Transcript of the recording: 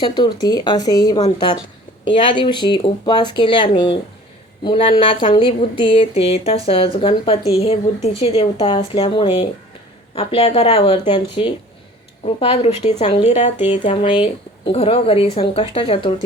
चतुर्थी असेही म्हणतात. या दिवशी उपवास केल्याने मुलांना चांगली बुद्धी येते. तसंच गणपती हे बुद्धीचे देवता असल्यामुळे आपल्या घरावर त्यांची कृपादृष्टी चांगली राहते. त्यामुळे घरोघरी संकष्ट चतुर्थी.